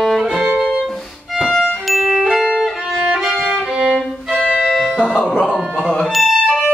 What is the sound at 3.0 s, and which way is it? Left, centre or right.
Violin, centre.